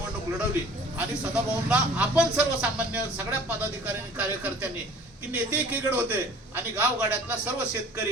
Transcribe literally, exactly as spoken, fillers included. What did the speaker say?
निवडणूक लढवली आणि सदाभाऊंना आपण सर्वसामान्य सगळ्या पदाधिकाऱ्यांनी, कार्यकर्त्यांनी की नेते एकीकडे होते आणि गावगाड्यातला सर्व शेतकरी.